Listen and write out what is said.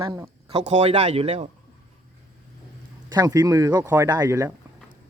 นั้นเขาคอยได้อยู่แล้ว ช่างฝีมือเขาคอยได้อยู่แล้ว